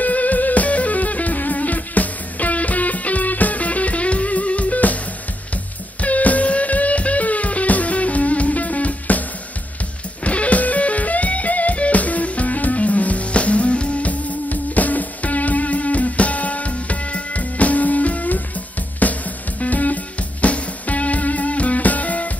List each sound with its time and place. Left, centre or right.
0.0 s music: left
5.9 s music: left
10.2 s music: left
14.5 s music: left